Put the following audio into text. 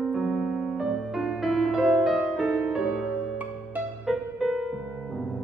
(no speech)